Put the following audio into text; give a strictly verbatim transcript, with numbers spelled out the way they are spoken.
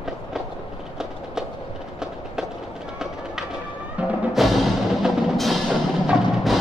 (no speech)